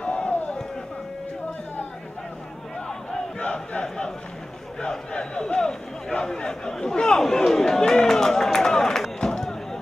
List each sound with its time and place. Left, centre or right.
0.0 s a sound: left
2.9 s battle cry: centre
3.4 s crowd: left
3.8 s a man's voice: centre